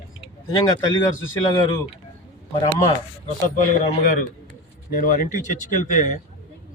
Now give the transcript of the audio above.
నిజంగా తల్లిగారు సుశీల గారు, మరి అమ్మ ప్రసాద్ బాలు గారు అమ్మగారు, నేను వారి ఇంటికి చర్చికి వెళ్తే.